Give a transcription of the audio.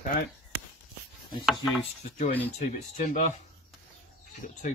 Okay, and this is used for joining two bits of timber. So you've got two